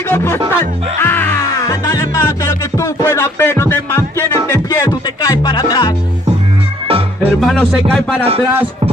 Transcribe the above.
Postal. ¡Ah! Dale más de lo que tú puedas ver, no te mantienes de pie, tú te caes para atrás. Hermano, se cae para atrás.